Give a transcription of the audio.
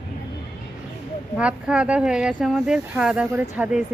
ভাত খাওয়া দাওয়া হয়ে গেছে আমাদের, খাওয়া দাওয়া করে ছাদে এসে।